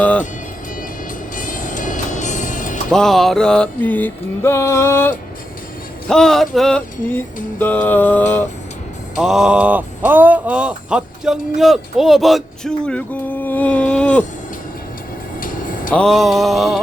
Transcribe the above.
바람이 분다, 사람이 운다. 아하, 합정역 5번 출구. 아.